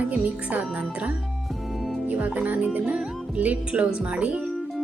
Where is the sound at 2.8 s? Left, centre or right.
Centre.